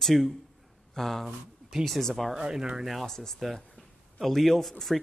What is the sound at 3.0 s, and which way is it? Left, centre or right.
Speech, centre.